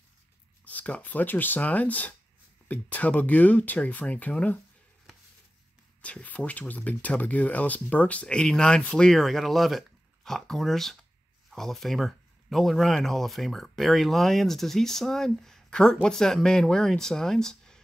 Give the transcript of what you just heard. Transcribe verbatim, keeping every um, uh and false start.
Scott Fletcher signs. Big Tub of Goo, Terry Francona. Terry Forster was the big tub of goo. Ellis Burks, eighty-nine Fleer. I gotta love it. Hot Corners, Hall of Famer. Nolan Ryan, Hall of Famer. Barry Lyons, does he sign? Kurt, what's that man wearing signs?